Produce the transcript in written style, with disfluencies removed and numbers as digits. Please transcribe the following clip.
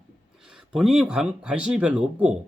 본인이 관심이 별로 없고.